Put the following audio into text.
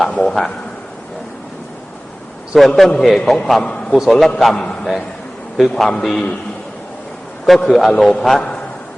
โมหะ ส่วนต้นเหตุของความกุศลกรรมนะคือความดี ก็คืออโลภะ